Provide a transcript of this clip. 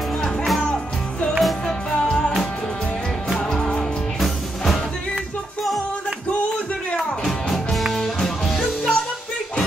My house, so.